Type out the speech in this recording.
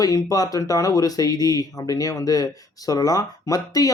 இம்பார்ட்டண்ட்டான ஒரு செய்தி அப்படின்னே வந்து சொல்லலாம். மத்திய